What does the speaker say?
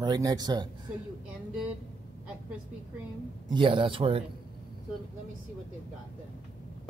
Right next to. So you ended at Krispy Kreme? Yeah, that's where. Okay. So let me see what they've got then.